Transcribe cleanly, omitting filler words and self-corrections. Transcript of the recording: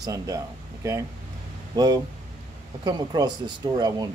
Sundown, okay? Well, I come across this story I wanted